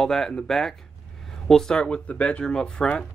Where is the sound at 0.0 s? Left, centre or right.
Centre.